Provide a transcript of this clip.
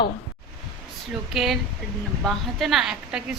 শ্লোকের বাঁ হাতে না একটা কিছু।